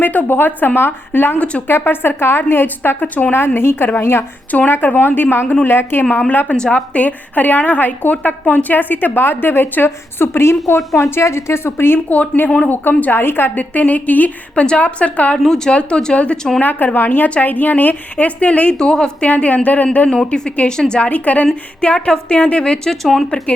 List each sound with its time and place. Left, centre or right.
0.0 s a woman's voice: left
4.5 s a woman's voice: left
4.9 s a woman's voice: left
6.5 s a woman's voice: left
11.1 s a woman's voice: left
12.0 s a woman's voice: left
13.6 s a woman's voice: left
15.4 s a woman's voice: centre
16.6 s a woman's voice: left
18.8 s a woman's voice: centre
19.3 s a woman's voice: left
20.1 s a woman's voice: centre
21.1 s a woman's voice: left; by 23.2 s centre